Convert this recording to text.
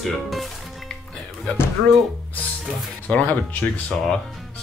Do it. Yeah, we got the drill stuck. So I don't have a jigsaw.